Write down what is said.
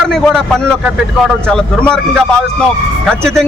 కూడా పనులు పెట్టుకోవడం చాలా దుర్మార్గంగా భావిస్తున్నాం. ఖచ్చితంగా.